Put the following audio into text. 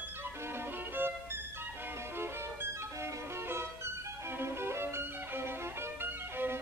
(no speech)